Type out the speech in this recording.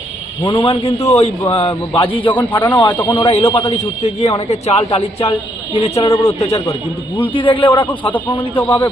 হনুমান কিন্তু ওই বাজি যখন ফাটানো হয় তখন ওরা এলোপাতাড়ি ছুটতে গিয়ে অনেকে চাল, টালির চাল, টিনের চালের উপর অত্যাচার করে, কিন্তু গুলতি দেখলে ওরা খুব স্বতঃপ্রণোদিতভাবে।